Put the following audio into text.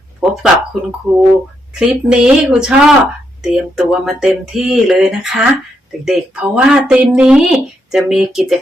พบกับคุณครูคลิปนี้ครูช่อเตรียมตัวมาเต็มที่เลยนะคะ เด็กๆ เพราะว่าธีมนี้จะมีกิจ